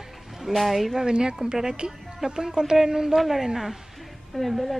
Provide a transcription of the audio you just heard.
La iba a venir a comprar aquí. La puedo encontrar en $1 en el dólar.